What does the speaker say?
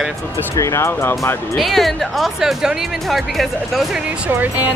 I didn't flip the screen out, so it might be. And also, don't even talk because those are new shorts and